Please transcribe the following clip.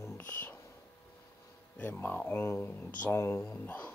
In my own zone.